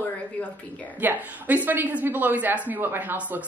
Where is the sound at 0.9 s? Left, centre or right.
Right.